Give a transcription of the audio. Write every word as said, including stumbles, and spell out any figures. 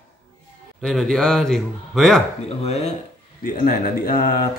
Đây là đĩa gì? Huế à? Đĩa Huế. Đĩa này là đĩa.